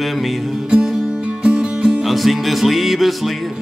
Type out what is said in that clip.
Mir, dann sing das Liebeslied.